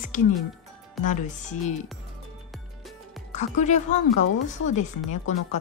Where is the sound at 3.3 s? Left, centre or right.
Left.